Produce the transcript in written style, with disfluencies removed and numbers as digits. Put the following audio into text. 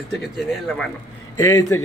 Este que tiene en la mano. Este.